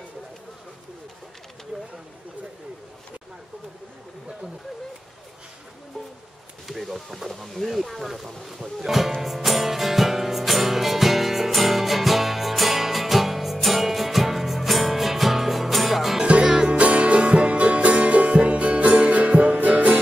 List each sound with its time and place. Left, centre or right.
1.7 s a sound: right
6.7 s speech: centre
9.2 s music: centre
16.2 s music: right